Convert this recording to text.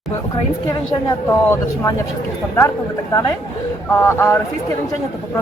Ukraińskie więzienie to dotrzymanie wszystkich standardów i tak dalej, a rosyjskie więzienie to po prostu.